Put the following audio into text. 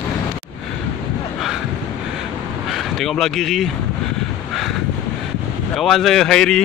Tengok belah kiri. Kawan saya Khairi.